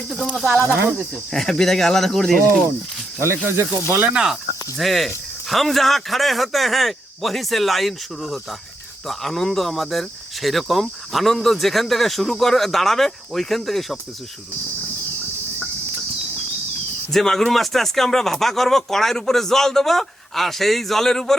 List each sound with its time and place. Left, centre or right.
0.5 s speech: right
1.1 s speech: centre
3.2 s speech: right
4.1 s speech: centre
17.1 s speech: centre